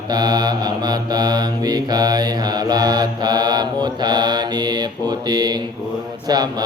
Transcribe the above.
Amataṃ vigayha laddhā mudhā nibbutiṃ bhuñjamānā,